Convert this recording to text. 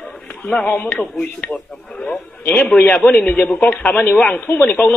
Na, omo to bui se bodnam khaio. Ehe, buiya, boni nije bo kok samani o ang thung boni kok no.